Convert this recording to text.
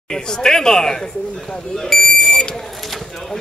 Stand by.